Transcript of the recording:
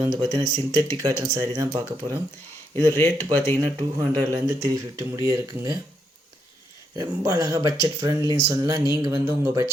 வந்து பார்த்தீங்கன்னா synthetic cotton saree தான் பார்க்க போகிறோம். இது ரேட்டு பார்த்தீங்கன்னா 200லேருந்து 350 முடிய இருக்குங்க. ரொம்ப அழகாக பட்ஜெட் ஃப்ரெண்ட்லின்னு சொல்லலாம். நீங்கள் வந்து உங்கள் பட்ஜெட்.